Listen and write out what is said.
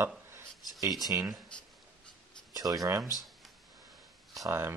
Up. It's 18 kilograms times.